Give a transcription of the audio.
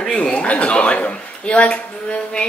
What do you want? I don't like them. You like blueberry?